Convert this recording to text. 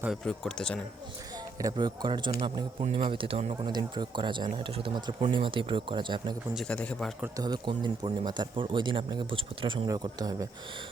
প্রয়োগ করতে জানেন। এটা প্রয়োগ করার জন্য আপনাকে পূর্ণিমা ব্যতীত অন্য কোনো দিন প্রয়োগ করা যায় না। এটা শুধুমাত্র পূর্ণিমাতেই প্রয়োগ করা যায়। আপনাকে পঞ্জিকা দেখে বার করতে হবে কোন দিন পূর্ণিমা, তারপর ওই দিন আপনাকে ভোজপত্র সংগ্রহ করতে হবে।